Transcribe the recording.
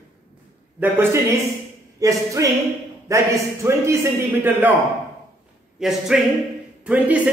The question is, a string that is 20 centimeter long, a string 20